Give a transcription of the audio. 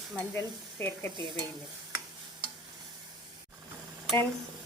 மஞ்சள் சேர்க்க தேவையில்லை. ஃப்ரெண்ட்ஸ்.